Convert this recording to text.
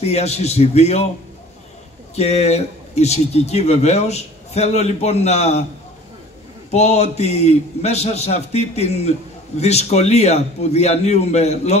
Εστίασης οι δύο και η Συκική βεβαίως. Θέλω λοιπόν να πω ότι μέσα σε αυτή την δυσκολία που διανύουμε λόγω